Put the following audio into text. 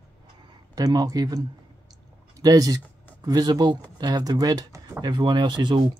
Denmark even. Theirs is visible, they have the red, everyone else is all